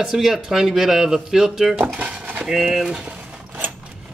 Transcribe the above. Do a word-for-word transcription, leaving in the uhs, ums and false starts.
So we got a tiny bit out of the filter, and